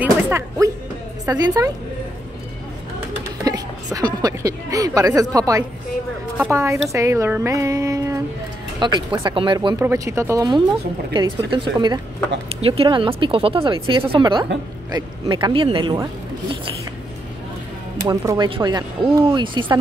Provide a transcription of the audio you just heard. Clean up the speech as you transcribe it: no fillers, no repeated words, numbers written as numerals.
Digo, esta. Uy, ¿estás bien, Sammy? Samuel, pareces Popeye. Popeye the Sailor Man. Ok, pues a comer. Buen provechito a todo mundo. Que disfruten su comida. Yo quiero las más picosotas, David. Sí, esas son, ¿verdad? Me cambien de lugar. Buen provecho, oigan. Uy, sí están.